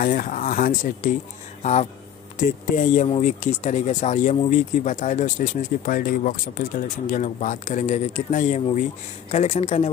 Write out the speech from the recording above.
अहान शेट्टी। आप देखते हैं ये मूवी किस तरीके से, और ये मूवी की बताए दोस्तों इसमें इसकी per day box office collection की हम लोग बात करेंगे कि कितना ये मूवी कलेक्शन करने।